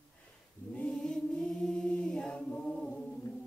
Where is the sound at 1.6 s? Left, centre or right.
Centre.